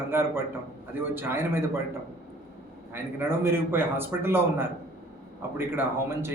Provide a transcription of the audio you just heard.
కంగారు పడటం, అది వచ్చి ఆయన మీద పడటం, ఆయనకి నడుము విరిగిపోయి హాస్పిటల్లో ఉన్నారు. అప్పుడు ఇక్కడ హోమం.